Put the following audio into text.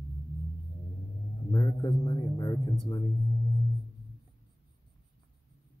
America's money, Americans' money.